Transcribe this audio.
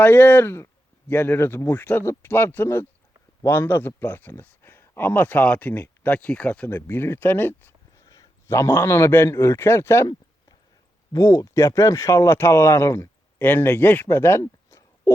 Hayır, geliriz Muş'ta zıplarsınız, Van'da zıplarsınız. Ama saatini, dakikasını bilirseniz, zamanını ben ölçersem, bu deprem şarlatanların eline geçmeden.